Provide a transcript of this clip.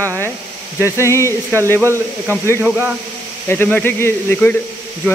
है। जैसे ही इसका लेवल कंप्लीट होगा ऑटोमेटिक लिक्विड जो।